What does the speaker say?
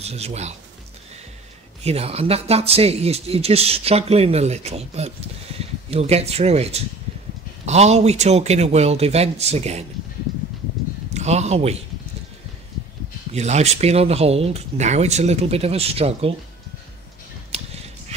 As well. You know, and that's it. You're just struggling a little, but you'll get through it. Are we talking of world events again? Are we? Your life's been on hold. Now it's a little bit of a struggle.